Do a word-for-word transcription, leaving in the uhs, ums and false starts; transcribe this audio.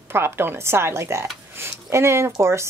propped on its side like that. And then, of course,